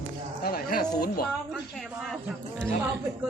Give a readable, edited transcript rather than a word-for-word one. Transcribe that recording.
เท่าไหร่ 50 บ่ อันนี้